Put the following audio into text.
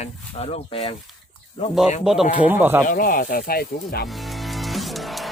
เอาลงแปลง บ่ต้องถมบ่ครับ เดี๋ยวรอแต่ใส่ถุงดำ